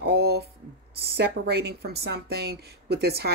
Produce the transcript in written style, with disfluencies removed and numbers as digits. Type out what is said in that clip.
Off, separating from something with this high.